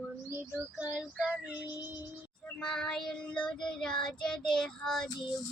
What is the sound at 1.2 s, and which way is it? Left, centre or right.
Speech, centre.